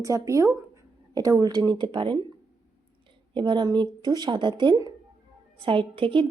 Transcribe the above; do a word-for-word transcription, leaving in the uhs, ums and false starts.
চাপিয়েও এটা উল্টে নিতে পারেন। এবার আমি একটু সাদা তেল সাইড থেকে।